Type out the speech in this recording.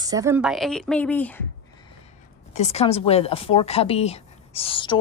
7 by 8 maybe. This comes with a 4 cubby storage.